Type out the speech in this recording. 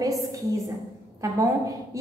Pesquisa, tá bom?